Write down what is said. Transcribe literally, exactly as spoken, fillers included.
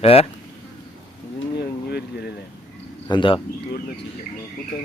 ഏ? ഇനി ഇനി വരില്ലല്ലേ? എന്താ? ഇവിടുന്ന് വെച്ചില്ലേ? മൂക്കുത്താൻ.